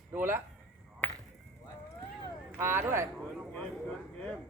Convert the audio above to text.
ดูแล้ว คาด้วย เกมเกม